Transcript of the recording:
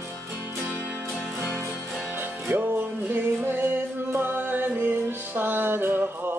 Your name and mine inside a heart.